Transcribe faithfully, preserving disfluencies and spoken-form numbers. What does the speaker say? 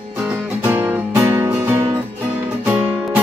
(no speech)